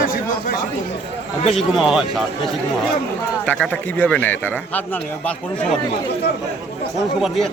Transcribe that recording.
বেশি কমা হয় স্যার, বেশি কমা হয়। টাকাটা কিভাবে নেয় তারা? হাত না নেয় বা পৌরসভা দিয়ে।